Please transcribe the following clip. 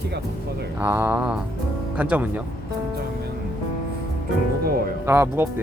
키가 더 커져요. 아, 단점은요? 단점은 좀 무거워요. 아, 무겁대요.